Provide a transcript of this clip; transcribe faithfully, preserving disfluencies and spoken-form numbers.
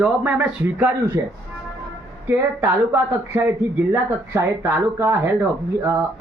જવાબમાં એમણે સ્વીકાર્યું છે કે તાલુકા કક્ષાએથી જિલ્લા કક્ષાએ તાલુકા હેલ્થ.